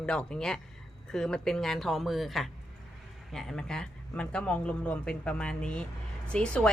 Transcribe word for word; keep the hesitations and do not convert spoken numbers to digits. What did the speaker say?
ดอกอย่างเงี้ย คือมันเป็นงานทอมือค่ะ เนี่ยเห็นไหมคะ มันก็มองรวมๆเป็นประมาณนี้ สีสวย